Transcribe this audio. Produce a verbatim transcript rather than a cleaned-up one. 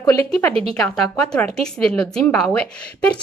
Collettiva dedicata a quattro artisti dello Zimbabwe per.